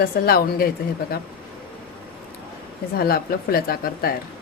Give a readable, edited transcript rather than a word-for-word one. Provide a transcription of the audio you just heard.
असं लावून घ्यायचं. हे बघा, हे झालं आपलं फुलाचा आकार तयार.